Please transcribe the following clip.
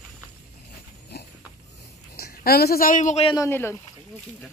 Ano masasabi mo, Kuya Nonilon?